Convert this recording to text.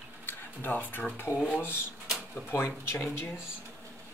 And after a pause, the point changes.